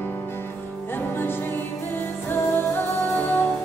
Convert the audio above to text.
And my shame is.